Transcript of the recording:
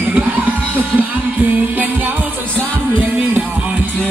กลางคืนมันเหงาจนซ้ำยังไม่นอนเธอ